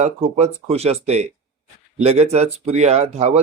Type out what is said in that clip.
खूपच खुश असते. लगेचच प्रिया धावत.